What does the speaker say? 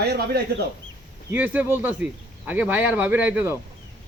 ভাইয়ের ভাবি রাইতে দাও। কি হয়েছে বলতাছি, আগে ভাই আর ভাবি রাইতে দাও।